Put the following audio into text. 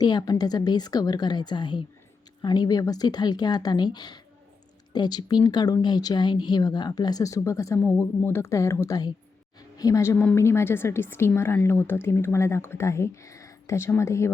ते आपण त्याचा बेस कवर करायचा आहे आणि व्यवस्थित हलक्या हाताने त्याची पिन काढून घ्यायची आहे. हे बघा, आपला असं सुबक असा मोदक तयार होत आहे. हे माझ्या मम्मीने माझ्यासाठी स्टीमर आणलं होतं, ते मी तुम्हाला दाखवत आहे. त्याच्यामध्ये हे.